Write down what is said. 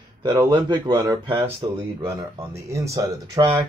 That Olympic runner passed the lead runner on the inside of the track.